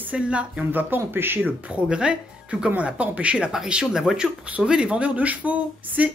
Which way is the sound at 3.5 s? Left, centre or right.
Centre.